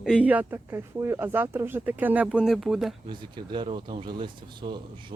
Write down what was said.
І я так кайфую, а завтра вже таке небо не буде. Ось яке дерево, там вже листя все.